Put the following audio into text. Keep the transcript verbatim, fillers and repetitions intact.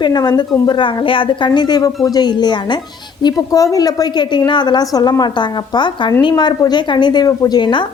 பெண்ணை வந்து கும்பிட்றாங்களே, அது கன்னி தெய்வ பூஜை இல்லையான்னு. இப்போ கோவிலில் போய் கேட்டிங்கன்னா அதெல்லாம் சொல்ல மாட்டாங்கப்பா. கன்னிமார் பூஜை, கன்னி தெய்வ பூஜைன்னா.